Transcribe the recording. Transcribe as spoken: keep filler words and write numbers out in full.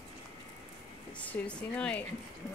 It's Tuesday night.